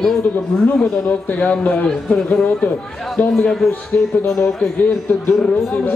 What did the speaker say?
Nodige bloemen dan ook te gaan vergroten. Dan hebben we schepen dan ook Geert de Rode.